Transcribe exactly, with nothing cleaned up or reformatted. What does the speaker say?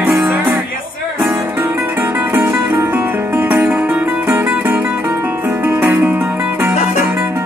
Yes, sir. Yes, sir.